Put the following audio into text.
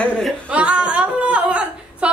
Waxaa Allah.